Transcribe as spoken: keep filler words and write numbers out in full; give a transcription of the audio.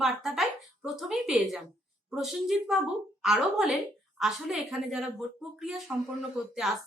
বার্তাটাই প্রথমেই পেয়ে যান। প্রসেনজিৎ বাবু আরও বলেন, আসলে এখানে যারা ভোট প্রক্রিয়া সম্পন্ন করতে আসছে।